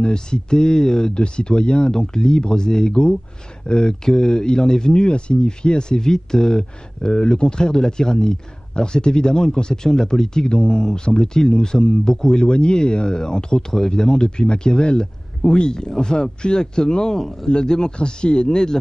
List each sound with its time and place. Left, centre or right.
0.0 s speech: centre
1.1 s speech: left